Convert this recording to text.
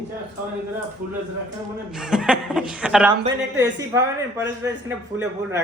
ખાવાની કરા ફૂલ જ રાખે મને. રામભાઈ ને એક તો એસી ફાવે ને, પરેશભાઈ ને ફૂલે ફૂલ.